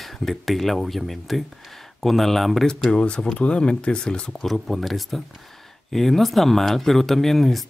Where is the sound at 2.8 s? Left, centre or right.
Left.